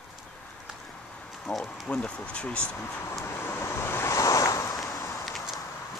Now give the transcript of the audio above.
Oh, wonderful tree stump.